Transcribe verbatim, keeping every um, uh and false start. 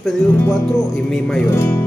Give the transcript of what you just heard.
Sostenido cuatro y mi mayor.